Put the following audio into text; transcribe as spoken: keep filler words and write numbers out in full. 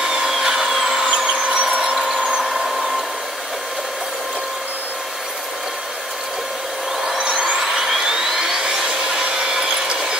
(no speech)